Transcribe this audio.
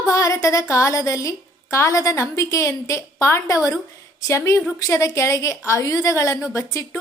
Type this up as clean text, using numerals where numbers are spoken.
ಮಹಾಭಾರತದ ಕಾಲದ ನಂಬಿಕೆಯಂತೆ ಪಾಂಡವರು ಶಮೀವೃಕ್ಷದ ಕೆಳಗೆ ಆಯುಧಗಳನ್ನು ಬಚ್ಚಿಟ್ಟು.